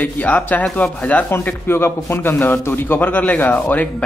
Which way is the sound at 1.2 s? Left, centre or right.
Left.